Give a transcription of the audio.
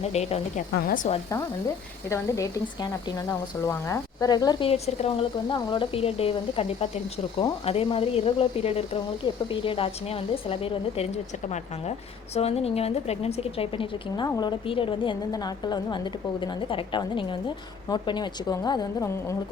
டேட்டை வந்து கேட்பாங்க. ஸோ அதுதான் வந்து இதை வந்து டேட்டிங் ஸ்கேன் அப்படின்னு வந்து அவங்க சொல்லுவாங்க. இப்போ ரெகுலர் பீரியட்ஸ் இருக்கிறவங்களுக்கு வந்து அவங்களோட பீரியட் டே வந்து கண்டிப்பாக தெரிஞ்சிருக்கும். அதே மாதிரி இர்ரெகுலர் பீரியட் இருக்கிறவங்களுக்கு எப்போ பீரியட் ஆச்சுனே வந்து சில பேர் வந்து தெரிஞ்சு வச்சிருக்க மாட்டாங்க. ஸோ வந்து நீங்கள் வந்து ப்ரெக்னன்சிக்கு ட்ரை பண்ணிட்டு இருக்கீங்கன்னா உங்களோட பீரியட் வந்து எந்தெந்த நாட்களில் வந்து வந்துட்டு போகுதுன்னு வந்து கரெக்டாக வந்து நீங்கள் வந்து நோட் பண்ணி வச்சுக்கோங்க. அது வந்து உங்களுக்கு.